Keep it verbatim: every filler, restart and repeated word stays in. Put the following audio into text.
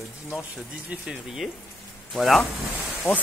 Dimanche dix-huit février. Voilà. On